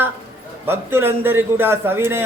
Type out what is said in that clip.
భక్తులందరికీ కూడా సవినయ.